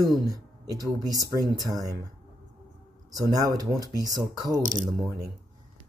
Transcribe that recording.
Soon it will be springtime, so now it won't be so cold in the morning.